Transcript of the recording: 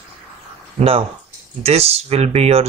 Now this will be your